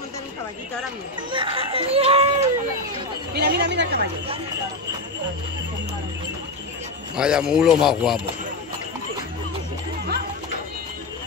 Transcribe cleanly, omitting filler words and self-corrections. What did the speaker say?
Montar un caballito ahora mismo. Mira, mira, mira el caballo. Vaya mulo más guapo.